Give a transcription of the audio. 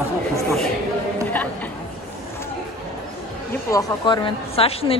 Неплохо кормят. Сашины.